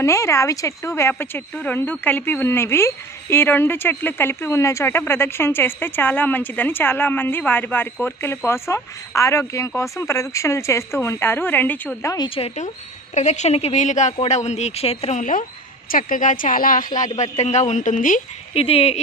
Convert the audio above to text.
రావి చెట్టు, వేప చెట్టు రెండు కలిపి ఉన్నవి. ఈ రెండు చెట్లు కలిపి ఉన్న చోట ప్రదక్షిణ చేస్తే చాలా మంచిదని చాలామంది వారి వారి కోరికల కోసం, ఆరోగ్యం కోసం ప్రదక్షిణలు చేస్తూ ఉంటారు. రండి చూద్దాం. ఈ చెట్టు ప్రదక్షిణకి వీలుగా కూడా ఉంది. ఈ క్షేత్రంలో చక్కగా చాలా ఆహ్లాదభరితంగా ఉంటుంది. ఇది.